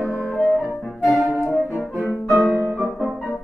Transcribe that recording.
(no speech)